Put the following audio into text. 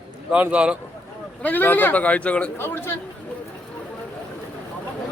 ഇതാണ് സാധനം. ഇന്നത്തെ കാഴ്ചകൾ.